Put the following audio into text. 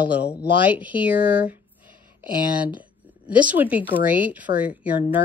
A little light here, and this would be great for your